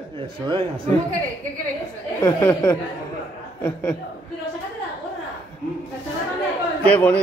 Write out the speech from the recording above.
Eso es, así. ¿Cómo queréis? ¿Qué queréis vosotros? Pero sácate la gorra. Qué bonito.